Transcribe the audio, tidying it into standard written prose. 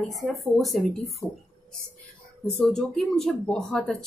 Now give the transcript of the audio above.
है 474। सो जो कि मुझे बहुत अच्छा।